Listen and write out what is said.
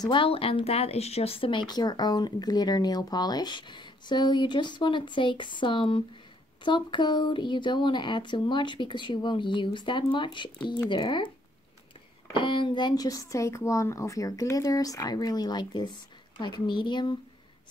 Well, and that is just to make your own glitter nail polish. So you just want to take some top coat. You don't want to add too much because you won't use that much either. And then just take one of your glitters. I really like this like medium.